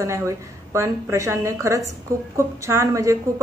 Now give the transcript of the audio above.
नाही होईल. पण प्रशांतने खरंच खूप खूप छान, म्हणजे खूप.